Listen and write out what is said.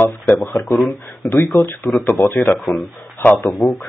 Mask ব্যবহার করুন, 2 গজ দূরত্ব বজায় রাখুন, হাত ও মুখ।